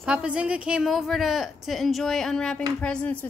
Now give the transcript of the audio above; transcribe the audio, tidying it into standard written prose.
Papa Zinga came over to enjoy unwrapping presents with